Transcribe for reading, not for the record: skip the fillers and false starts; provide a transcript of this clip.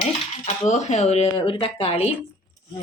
അപ്പോൾ ഒരു തക്കാളി.